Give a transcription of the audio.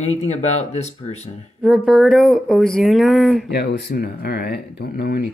Anything about this person? Roberto Osuna. Yeah, Osuna. All right. Don't know anything.